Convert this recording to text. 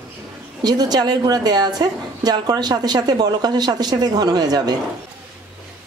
যেহেতু চালের গুঁড়া দেওয়া আছে, জাল করার সাথে সাথে বলক আসার সাথে সাথে ঘন হয়ে যাবে।